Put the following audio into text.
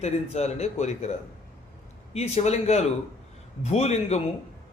తరించాలనే కోరిక రాదు. ఈ శివలింగాలు భూలింగము,